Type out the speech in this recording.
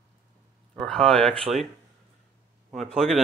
Or high, actually. When I plug it